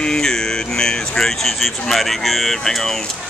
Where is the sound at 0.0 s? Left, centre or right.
Centre.